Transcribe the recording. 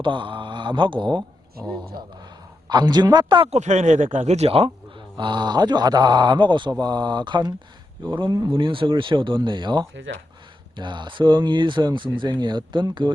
소담하고 앙증맞다고 표현해야 될까, 그죠? 아주 아담하고 소박한 요런 문인석을 세워뒀네요. 자, 성이성 선생의 어떤 그